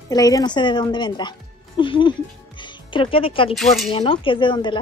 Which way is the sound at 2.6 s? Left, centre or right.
Centre.